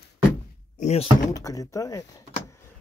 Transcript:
Местная утка летает.